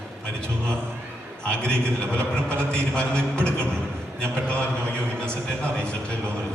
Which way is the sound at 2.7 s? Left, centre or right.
Centre.